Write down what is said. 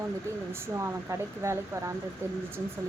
வந்துட்டு இந்த விஷயம் அவன் கடைக்கு வேலைக்கு வரான்றது தெரிஞ்சிச்சுன்னு சொல்லி.